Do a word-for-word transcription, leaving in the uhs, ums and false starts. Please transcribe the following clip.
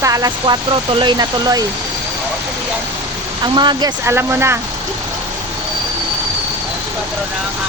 Alas kwatro, tuloy na tuloy. Ang mga guests, alam mo na. Alas kwatro na.